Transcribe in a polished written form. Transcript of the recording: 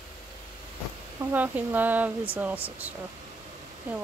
Although he loved his little sister. He